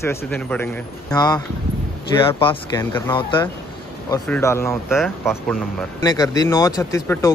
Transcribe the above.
वैसे देने पड़ेंगे। यहाँ JR पास स्कैन करना होता है और फिर डालना होता है पासपोर्ट नंबर। मैंने कर दी 9:36 पे।